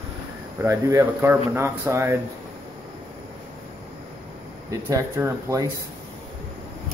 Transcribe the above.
But I do have a carbon monoxide detector in place.